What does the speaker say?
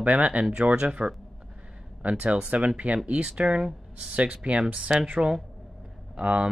Alabama and Georgia for until 7 p.m. Eastern, 6 p.m. Central.